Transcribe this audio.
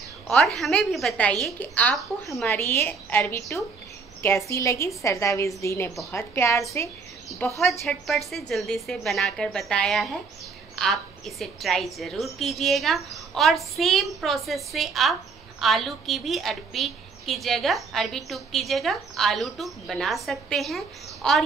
और हमें भी बताइए कि आपको हमारी ये अरबी टूक कैसी लगी। सरदा दी ने बहुत प्यार से, बहुत झटपट से, जल्दी से बनाकर बताया है। आप इसे ट्राई ज़रूर कीजिएगा। और सेम प्रोसेस से आप आलू की भी अरबी की जगह, अरबी टूक की जगह आलू टूक बना सकते हैं। और।